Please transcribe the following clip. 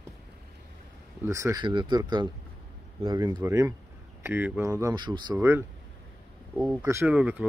לשכל יותר קל להבין דברים, כי בן אדם שהוא סובל, הוא קשה לו לקלוט.